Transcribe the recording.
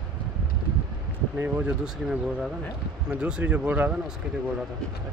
नहीं, वो जो दूसरी मैं बोल रहा था ना, मैं दूसरी जो बोल रहा था ना उसके लिए बोल रहा था।